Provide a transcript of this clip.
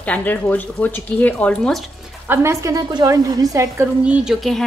Tender हो चुकी है ऑलमोस्ट। अब मैं इसके अंदर कुछ और इंग्रेडिएंट्स ऐड करूँगी जो कि हैं।